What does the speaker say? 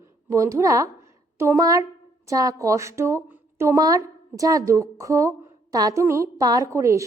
বন্ধুরা, তোমার যা কষ্ট, তোমার যা দুঃখ, তা তুমি পার করে।